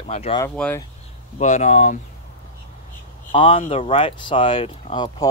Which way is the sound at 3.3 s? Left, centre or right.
Centre.